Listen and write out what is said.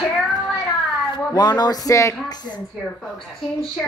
Cheryl and I will be your team 106. captains here, folks. Team Cheryl.